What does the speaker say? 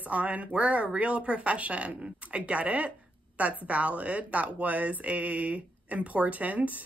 On we're a real profession. I get it. That's valid. That was a important